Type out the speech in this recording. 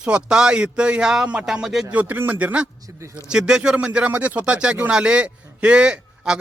स्वतः इथं ह्या मठामध्ये ज्योतिर्लिंग मंदिर ना, सिद्धेश्वर मंदिरामध्ये स्वतः चहा घेऊन आले हे.